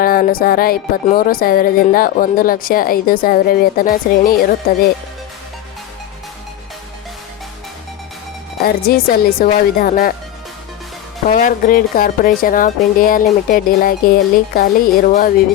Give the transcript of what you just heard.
ಅನುಸಾರ 23,000ದಿಂದ 1,05,000 ವೇತನ ಶ್ರೇಣಿ ಇರುತ್ತದೆ. ಅರ್ಜಿ ಸಲ್ಲಿಸುವ ವಿಧಾನ: Power Grid Corporation of India Limited ಇಲಾಖೆಯಲ್ಲಿ ಖಾಲಿ ಇರುವ ವಿವಿಧ.